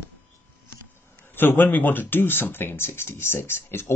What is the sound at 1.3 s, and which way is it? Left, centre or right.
Speech, left.